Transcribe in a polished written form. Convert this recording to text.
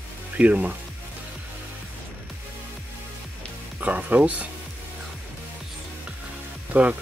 Фірма Кафелс. Так.